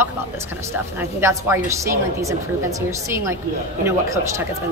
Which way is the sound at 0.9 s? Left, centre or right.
Centre.